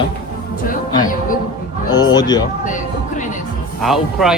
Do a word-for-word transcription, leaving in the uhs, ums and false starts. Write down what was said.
저요? 네. 아니요, 외국. 어, 어디요? 네, 우크라이나에서. 아, 우크라이나.